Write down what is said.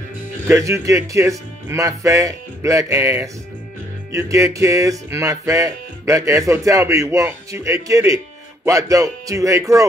'Cause you can kiss my fat black ass. You can kiss my fat black ass. So tell me, won't you a kitty? Why don't you a crow?